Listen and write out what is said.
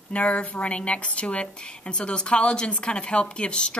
Nerve running next to it. And so those collagens kind of help give structure.